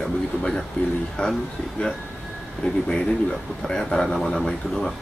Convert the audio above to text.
Nggak begitu banyak pilihan sehingga yang dimainin juga putarnya antara nama-nama itu doang.